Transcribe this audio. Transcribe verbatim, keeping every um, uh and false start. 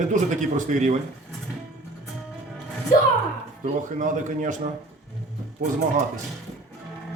Не дуже такий простий рівень. Да! Трохи треба, звісно, позмагатись.